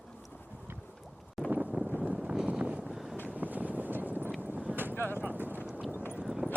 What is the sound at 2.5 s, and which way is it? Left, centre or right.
Vehicle, right.